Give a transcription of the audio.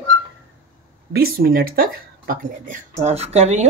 20 minute तक पकने दें। सर्व कर रही हूँ।